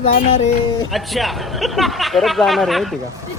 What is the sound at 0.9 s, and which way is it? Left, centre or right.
A man's voice, centre.